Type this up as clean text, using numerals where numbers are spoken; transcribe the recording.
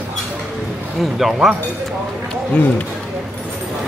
Ừ, giòn quá. Ừ.